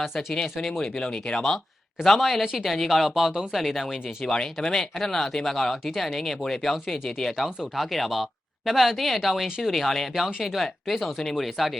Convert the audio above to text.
ဆက်ချီနဲ့ဆွေးနွေးမှုတွေပြုလုပ်နေခဲ့တာပါ။ကစားသမားရဲ့လက်ရှိတန်ကြေးကတော့ပေါင်34တန်းဝန်းကျင်ရှိပါတယ်။ဒါပေမဲ့အတ္တလန်တာအသင်းဘက်ကတော့ဒီထက်အနည်းငယ်ပိုတဲ့ပြောင်းရွှေ့ကြေးတည်းတောင်းဆိုထားခဲ့တာပါ။နှစ်ဖက်အသင်းရဲ့တာဝန်ရှိသူတွေဟာလည်းအပြောင်းရွှေ့အတွက်တွေ့ဆုံဆွေးနွေးမှုတွေစတင်